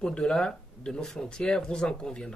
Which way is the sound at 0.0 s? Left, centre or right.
Centre.